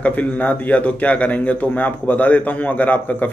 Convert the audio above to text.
कफिल ना दिया तो क्या करेंगे। तो मैं आपको बता देता हूँ, अगर आपका कफिल